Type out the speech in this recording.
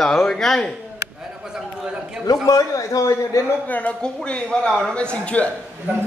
Dở hơi ngay. Lúc mới như vậy thôi, nhưng đến lúc nó cũ đi bắt đầu nó mới sinh chuyện.